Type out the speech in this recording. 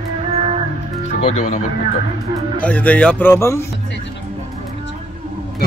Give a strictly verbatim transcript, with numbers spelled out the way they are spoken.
Što god je ovo na vrhu toga. Ajde da i ja probam.